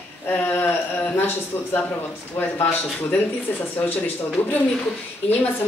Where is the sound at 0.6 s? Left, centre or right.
Left.